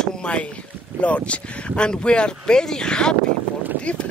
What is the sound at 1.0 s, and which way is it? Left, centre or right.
Speech, left.